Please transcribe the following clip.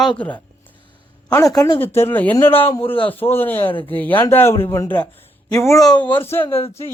பார்க்குற. ஆனால் கண்ணுக்கு தெரில. என்னடா முருகா சோதனையாக இருக்குது, ஏன்டா இப்படி பண்ணுற, இவ்வளோ வருஷம் கழிச்சு.